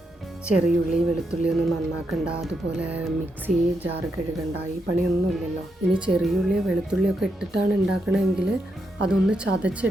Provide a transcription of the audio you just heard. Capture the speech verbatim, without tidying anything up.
ചെറിയുള്ളി വെളുത്തുള്ളി ഒന്നും നന്നാക്കണ്ട, അതുപോലെ മിക്സി ജാറ് കഴുകണ്ട, ഈ പണിയൊന്നുമില്ലല്ലോ. ഇനി ചെറിയുള്ളി വെളുത്തുള്ളിയൊക്കെ ഇട്ടിട്ടാണ് ഉണ്ടാക്കണമെങ്കിൽ അതൊന്ന് ചതച്ച്.